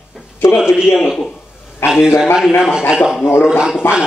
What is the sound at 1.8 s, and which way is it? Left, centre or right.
Speech, left.